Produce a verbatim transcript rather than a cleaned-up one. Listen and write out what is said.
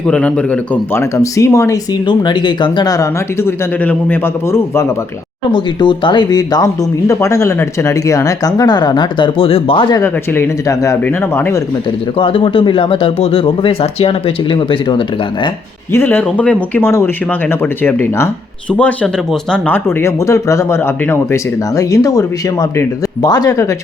குரல் நண்பர்களுக்கும் வணக்கம். சீமானை சீண்டும் நடிகை கங்கனா ரனாவத், இது குறித்த அந்த இடையில முழுமையாக பார்க்க போறோம். வாங்க பார்க்கலாம். சந்திரமுகி டூ, தலைவி, தாம் தூம் இந்த படங்களில் நடித்த நடிகையான கங்கனா ரனாவத் தற்போது பாஜக கட்சியில் இணைஞ்சிட்டாங்க அப்படின்னு நம்ம அனைவருக்குமே தெரிஞ்சிருக்கும். அது மட்டும் இல்லாமல் தற்போது ரொம்பவே சர்ச்சையான பேச்சுகளையும் இவங்க பேசிட்டு வந்துட்டு இருக்காங்க. இதுல ரொம்பவே முக்கியமான ஒரு விஷயமாக என்ன பட்டுச்சு அப்படின்னா, சுபாஷ் சந்திர போஸ் தான் நாட்டுடைய முதல் பிரதமர் அப்படின்னு அவங்க பேசியிருந்தாங்க. இந்த ஒரு விஷயம் அப்படின்றது பாஜக கட்சி.